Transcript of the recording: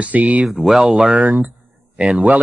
Received, well learned, and well